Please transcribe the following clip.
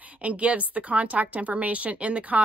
and gives the contact information in the